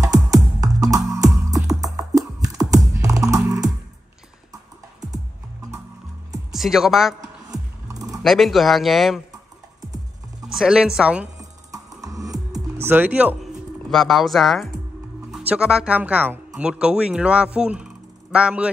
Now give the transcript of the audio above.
Xin chào các bác. Nay bên cửa hàng nhà em sẽ lên sóng giới thiệu và báo giá cho các bác tham khảo một cấu hình loa full 30.